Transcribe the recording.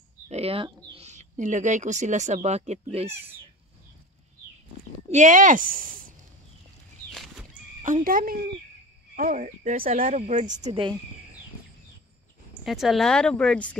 Kaya nilagay ko sila sa bucket, guys. Yes! Ang daming, oh, there's a lot of birds today. It's a lot of birds.